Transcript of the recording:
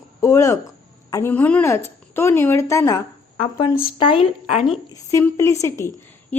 ओळख आणि म्हणूनच तो निवडताना आपण स्टाईल आणि सिम्प्लिसिटी.